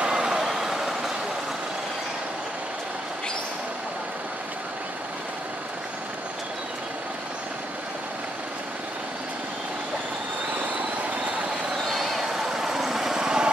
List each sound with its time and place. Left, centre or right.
0.0 s vehicle: right
0.4 s vehicle: centre
11.8 s a sound: centre
12.2 s vehicle: centre